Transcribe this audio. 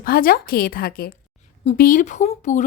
ভাজা খেয়ে থাকে। বীরভূম।